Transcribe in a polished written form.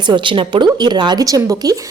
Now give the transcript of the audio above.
వచ్చినప్పుడు ఈ రాగి చెంబుకి